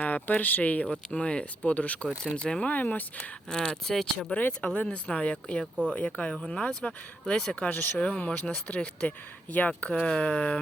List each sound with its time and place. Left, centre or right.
0.0 s speech: left
3.5 s speech: centre
6.3 s speech: centre
6.6 s speech: centre